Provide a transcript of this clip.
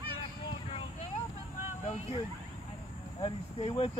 That was good. Abby, stay with